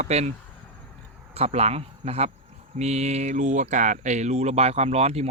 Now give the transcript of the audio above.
เป็น ขับหลังนะครับ มีรูอากาศรูระบายความร้อนที่